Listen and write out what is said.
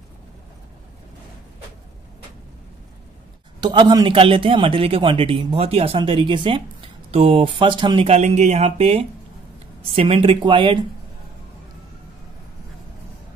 तो अब हम निकाल लेते हैं मटेरियल की क्वांटिटी बहुत ही आसान तरीके से। तो फर्स्ट हम निकालेंगे यहाँ पे सीमेंट रिक्वायर्ड।